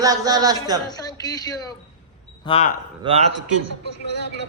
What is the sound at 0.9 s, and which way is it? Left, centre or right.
A man's voice, centre.